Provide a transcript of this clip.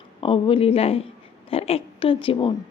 অবলীলায় তার একটা জীবন।